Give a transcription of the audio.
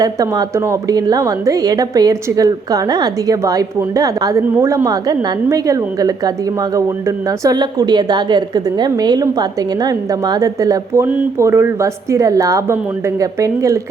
இடத்தை மாற்றணும் அப்படின்லாம் வந்து இடப்பெயர்ச்சிகளுக்கான அதிக வாய்ப்பு உண்டு. அதன் மூலமாக நன்மைகள் உங்களுக்கு அதிகமாக உண்டுன்னு தான் சொல்லக்கூடியதாக இருக்குதுங்க. மேலும் பார்த்தீங்கன்னா இந்த மாதத்தில் பொன் பொருள் வஸ்திர லாபம் உண்டுங்க. பெண்களுக்கு.